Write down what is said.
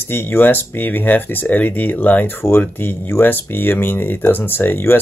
The USB, we have this LED light for the USB. I mean, it doesn't say